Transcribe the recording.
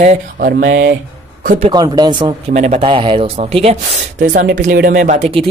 और मैं खुद पे कॉन्फिडेंस हूँ कि मैंने बताया है दोस्तों, ठीक है। तो जैसा हमने पिछले वीडियो में बातें की थी।